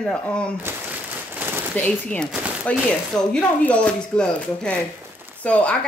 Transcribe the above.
The ATM. But yeah, so you don't need all of these gloves, okay? So I